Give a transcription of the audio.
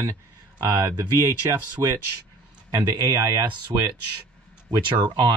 The VHF switch and the AIS switch, which are on.